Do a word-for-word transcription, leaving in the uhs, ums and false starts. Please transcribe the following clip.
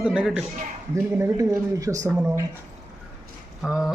Negative, దీనికి negative ఏం use చేస్తాం మనం?